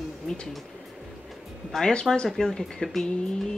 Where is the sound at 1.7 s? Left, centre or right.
Centre.